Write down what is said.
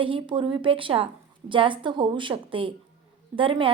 ही पूर्वीपेक्षा जास्त होऊ शकते. दरम्यान.